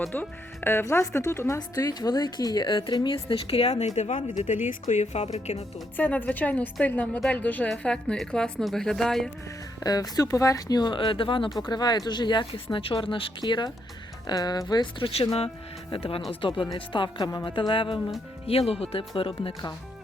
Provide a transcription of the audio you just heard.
Власне, тут у нас стоїть великий тримісний шкіряний диван від італійської фабрики Натузі. Це надзвичайно стильна модель, дуже ефектно і класно виглядає. Всю поверхню дивану покриває дуже якісна чорна шкіра, вистрочена. Диван оздоблений вставками металевими, є логотип виробника.